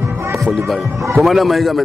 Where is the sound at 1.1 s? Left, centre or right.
Centre.